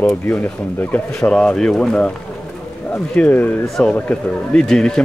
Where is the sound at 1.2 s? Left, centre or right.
Centre.